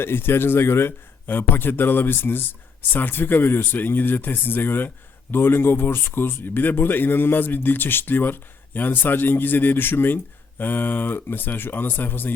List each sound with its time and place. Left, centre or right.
0.0 s a man's voice: left